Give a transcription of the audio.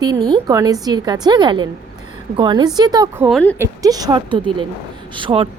তিনি গণেশজির কাছে গেলেন। গণেশজি তখন একটি শর্ত দিলেন। শর্ত।